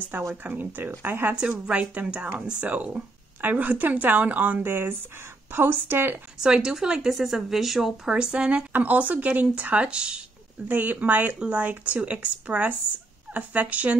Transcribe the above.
That were coming through. I had to write them down. So I wrote them down on this post-it. So I do feel like this is a visual person. I'm also getting touch. They might like to express affection.